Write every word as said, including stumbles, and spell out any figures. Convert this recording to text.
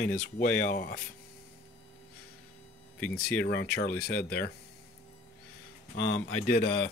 Is way off. If you can see it around Charlie's head there. Um, I did a